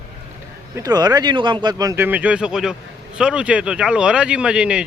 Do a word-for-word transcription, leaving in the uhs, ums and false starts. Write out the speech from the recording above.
મિત્રો, હરાજીનું કામકાજ પણ તમે જોઈ શકો છો શરૂ છે. તો ચાલો હરાજીમાં જઈને.